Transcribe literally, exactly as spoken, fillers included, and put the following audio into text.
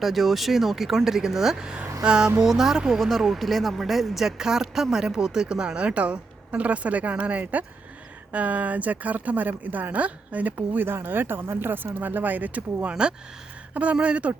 ജോഷി നോക്കിക്കൊണ്ടിരിക്കുന്നത് മൂന്നാർ പോകുന്ന റൂട്ടിലെ നമ്മുടെ ജക്കാർത്ത മരം പൂത്ത് നിൽക്കുന്നതാണ് കേട്ടോ. നല്ല രസമല്ലേ കാണാനായിട്ട്. ജക്കാർത്ത മരം ഇതാണ്, അതിന്റെ പൂവ് ഇതാണ് കേട്ടോ. നല്ല രസമാണ്, നല്ല വയലറ്റ് പൂവാണ്. അപ്പോൾ നമ്മളതിന് തൊട്ട്